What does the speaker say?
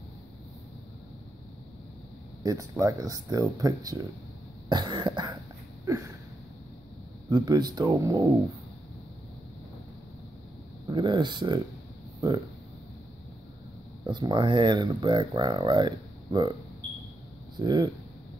It's like a still picture. The bitch don't move. Look at that shit. Look. That's my hand in the background, right? Look. See it?